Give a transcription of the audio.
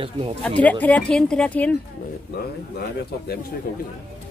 Jeg skulle hatt fire av dem. Tre tinn, tre tinn. Nei, vi har tatt dem, så vi kan ikke det.